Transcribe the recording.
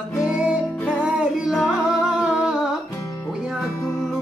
පෑරිලා ඔයා දුන්නු.